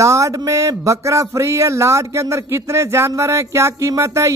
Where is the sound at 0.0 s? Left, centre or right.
Right.